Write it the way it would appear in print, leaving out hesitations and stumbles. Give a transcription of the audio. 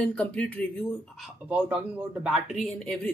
And complete review about talking about the battery and everything.